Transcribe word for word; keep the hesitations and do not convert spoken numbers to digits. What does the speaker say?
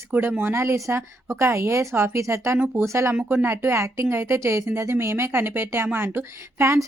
కూడా మోనాలిసా ఒక IAS officer, తను పూసలు అమ్ముకున్నట్టు యాక్టింగ్ అయితే చేసింది, అది మేమే కనిపెట్టాము అంటూ ఫ్యాన్స్.